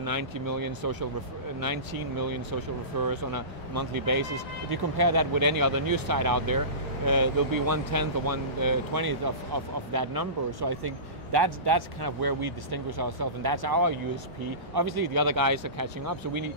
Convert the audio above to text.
19 million social referrers on a monthly basis. If you compare that with any other news site out there, there'll be 1/10 or 1/20th of that number. So I think that's kind of where we distinguish ourselves, and that's our USP. Obviously, the other guys are catching up, so we